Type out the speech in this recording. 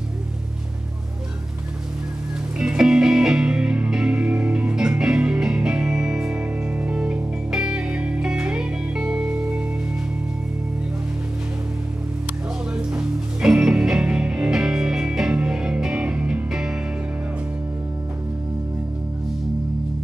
(no speech)